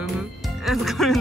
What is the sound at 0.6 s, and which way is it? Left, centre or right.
Speech, centre.